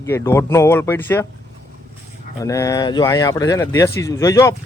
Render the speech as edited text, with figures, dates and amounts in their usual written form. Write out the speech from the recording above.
જગ્યાએ દોઢનો હોલ પડશે. અને જો અહીંયા આપણે છે ને દેશી જોઈજો.